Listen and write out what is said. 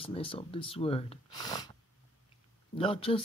Of this world. Lord, just